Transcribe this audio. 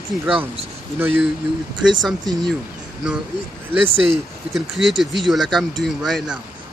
Grounds. You create something new. Let's say you can create a video like I'm doing right now.